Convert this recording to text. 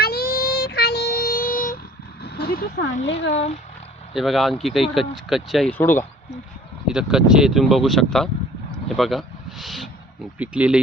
तरी तू सांडले ग. हे बघा, आणखी काही कच्चे आहे. सोडू का? इथं कच्चे आहे, तुम्ही बघू शकता. हे बघा, पिकलेले.